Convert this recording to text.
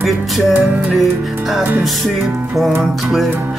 Get tender, I can see point clear.